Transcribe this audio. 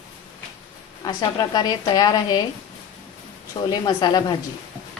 अशा प्रकारे तयार आहे छोले मसाला भाजी.